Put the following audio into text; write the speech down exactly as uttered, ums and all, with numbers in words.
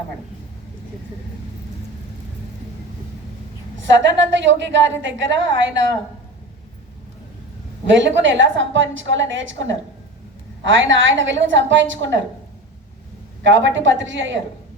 Madam. Sadananda యోగి గారి దగ్గర ఆయన వెలుగును ఎలా సంపాదించుకోవాలో నేర్చుకున్నారు. ఆయన ఆయన వెలుగును సంపాదించుకున్నారు కాబట్టి పత్రిజీ అయ్యారు.